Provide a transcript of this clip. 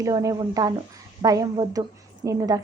లోనే ఉంటాను. భయం వద్దు. నిన్ను.